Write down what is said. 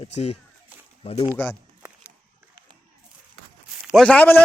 FC มาดูกัน ปล่อยสายมาเลย.